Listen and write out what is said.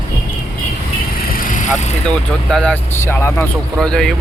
આજથી તો જોત દાદા શાળાનો છોકરો છે એ.